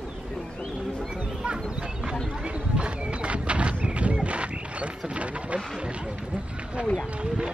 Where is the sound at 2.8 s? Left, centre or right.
Right.